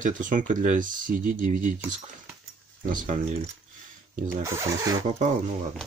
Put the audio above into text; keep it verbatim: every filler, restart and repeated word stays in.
Это сумка для си ди, ди ви ди дисков. На самом деле. Не знаю, как она сюда попала, ну ладно.